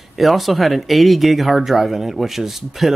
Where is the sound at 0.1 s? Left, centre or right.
Centre.